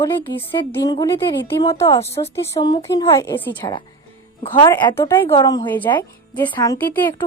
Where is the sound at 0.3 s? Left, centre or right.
Centre.